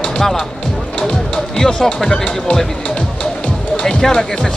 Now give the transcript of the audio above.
Va là. Io so quello che gli volevi dire. È chiaro che se